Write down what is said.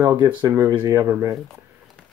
Mel Gibson movies he ever made.